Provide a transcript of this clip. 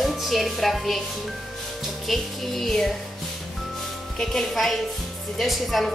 Ele pra ver aqui o que que ele vai, se Deus quiser, não.